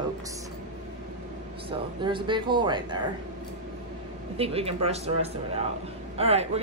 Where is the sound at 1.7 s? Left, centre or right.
Centre.